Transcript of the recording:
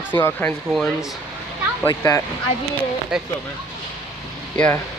Seeing all kinds of cool ones like that. I beat it. Hey. What's up, man? Yeah.